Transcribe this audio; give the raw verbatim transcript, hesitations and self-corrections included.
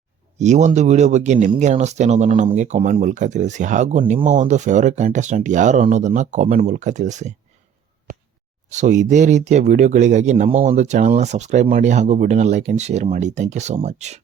ಈ ಒಂದು ವಿಡಿಯೋ ಬಗ್ಗೆ ನಿಮಗೆ ಅನಿಸುತ್ತೆ ಅನ್ನೋದನ್ನು ನಮಗೆ ಕಾಮೆಂಟ್ ಮೂಲಕ ತಿಳಿಸಿ ಹಾಗೂ ನಿಮ್ಮ ಒಂದು ಫೇವರೇಟ್ ಕಂಟೆಸ್ಟೆಂಟ್ ಯಾರು ಅನ್ನೋದನ್ನು ಕಾಮೆಂಟ್ ಮೂಲಕ ತಿಳಿಸಿ. ಸೊ ಇದೇ ರೀತಿಯ ವಿಡಿಯೋಗಳಿಗಾಗಿ ನಮ್ಮ ಒಂದು ಚಾನಲ್ನ ಸಬ್ಸ್ಕ್ರೈಬ್ ಮಾಡಿ ಹಾಗೂ ವಿಡಿಯೋನ like and share ಮಾಡಿ. Thank you so much.